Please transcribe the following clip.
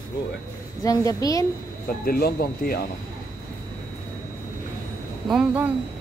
روقي. زنجبيل. بدي ال London tea أنا. لندن.